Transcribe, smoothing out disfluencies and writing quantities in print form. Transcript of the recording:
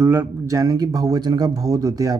यानी कि बहुवचन का बहुत होते हैं।